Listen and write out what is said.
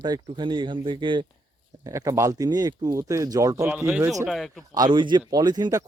একটুখানি এখান থেকে একটা বালতি নিয়ে একটু ওতে জল টল কি হয়েছে, আর ওই যে পলিথিনটা।